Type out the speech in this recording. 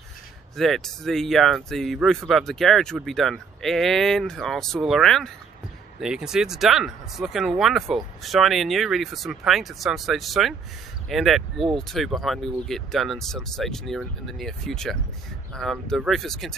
that the roof above the garage would be done, and I'll swivel around. There you can see it's done. It's looking wonderful, shiny and new, ready for some paint at some stage soon. And that wall too behind me will get done in some stage in the near future. The roof is continuing.